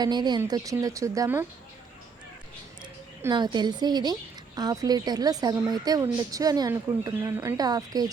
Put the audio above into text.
అనేది ఎంత వచ్చిందో చూద్దామా. నాకు తెలిసి ఇది హాఫ్ లీటర్లో సగం అయితే ఉండొచ్చు అని అనుకుంటున్నాను. అంటే హాఫ్ కేజీ.